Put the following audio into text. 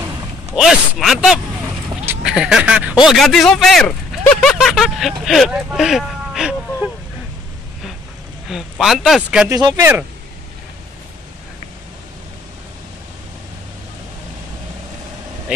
Wes, mantap. Oh, ganti sopir. Pantas ganti sopir.